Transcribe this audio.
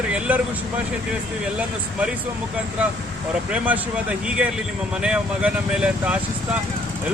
ಎಲ್ಲರಿಗೂ ಶುಭಾಶಯ ತಿಳಿಸ್ತೀವಿ. ಎಲ್ಲರನ್ನು ಸ್ಮರಿಸುವ ಮುಖಾಂತರ ಅವರ ಪ್ರೇಮಾಶೀರ್ವಾದ ಹೀಗೆ ಇರಲಿ ನಿಮ್ಮ ಮನೆಯ ಮಗನ ಮೇಲೆ ಅಂತ ಆಶಿಸ್ತಾ.